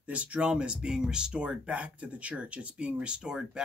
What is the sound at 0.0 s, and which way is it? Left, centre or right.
Speech, right.